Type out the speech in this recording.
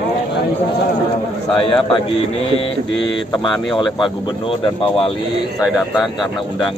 Saya pagi ini ditemani oleh Pak Gubernur dan Pak Wali. Saya datang karena undangan.